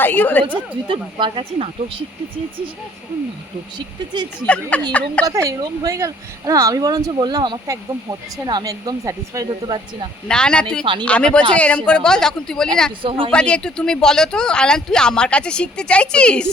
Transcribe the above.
বলছে তুই তো রূপার কাছে নাটক শিখতে চেয়েছিস, নাটক শিখতে চেয়েছি, এরম কথা এরম হয়ে গেল। না, আমি বরঞ্চ বললাম আমার তো একদম হচ্ছে না, আমি একদম স্যাটিসফাইড হতে পারছি না। মানে না না, তুই আমি funny ব্যাপারটা আসছে বলছি এরম করে বল, না আমার। তখন তুই বলি না practice ও হয়নি। রূপাদি একটু তুমি বলো তো, আলাম তুই আমার কাছে শিখতে চাইছিস।